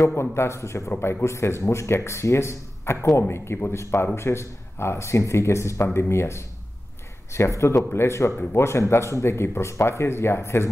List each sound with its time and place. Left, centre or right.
0.1 s speech: left